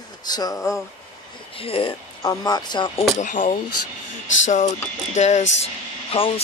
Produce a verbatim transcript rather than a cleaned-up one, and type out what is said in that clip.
So here I marked out all the holes. So there's holes.